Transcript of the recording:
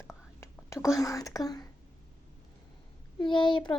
Шоколадка. Ну, я її просто.